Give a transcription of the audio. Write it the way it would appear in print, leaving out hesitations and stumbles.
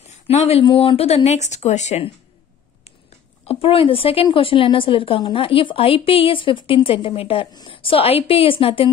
Now we'll move on to the next question. அப்புறம் இந்த second கொஸ்டின்ல என்ன சொல்லியிருக்காங்கன்னா, if IP is 15 centimeter, so IP is nothing.